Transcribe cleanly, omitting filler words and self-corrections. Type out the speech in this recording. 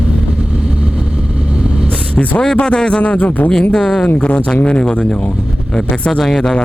이 서해바다에서는 좀 보기 힘든 그런 장면이거든요. 백사장에다가.